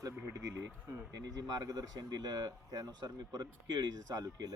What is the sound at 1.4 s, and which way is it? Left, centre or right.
Speech, right.